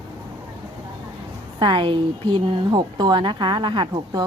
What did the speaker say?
ใส่ PIN 6 ตัวนะคะ รหัส 6 ตัว